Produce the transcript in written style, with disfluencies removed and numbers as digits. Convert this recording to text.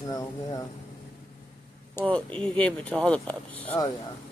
No, yeah. Well, you gave it to all the pups. Oh, yeah.